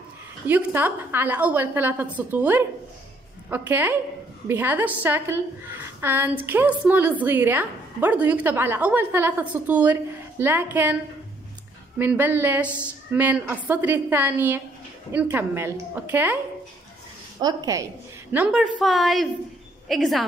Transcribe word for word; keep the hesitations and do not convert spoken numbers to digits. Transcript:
يكتب على أول ثلاثة سطور، okay، بهذا الشكل. And K small صغيرة برضو يكتب على أول ثلاثة سطور، لكن منبلش من السطر الثاني نكمل. Okay okay Number five example.